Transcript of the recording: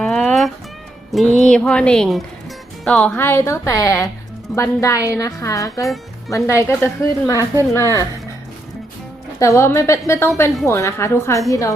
นี่พ่อเหน่ง ต่อให้ตั้งแต่บันไดนะคะ ก็บันไดก็จะขึ้นมาขึ้นมา แต่ว่าไม่ต้องเป็นห่วงนะคะ ทุกครั้งที่น้อง